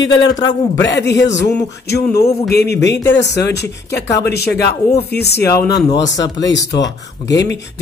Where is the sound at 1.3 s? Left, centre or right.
Left.